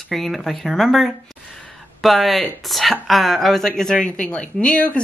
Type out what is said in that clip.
Screen if I can remember. But I was like, is there anything like new? Because